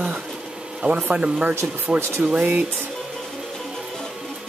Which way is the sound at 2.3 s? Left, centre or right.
Right.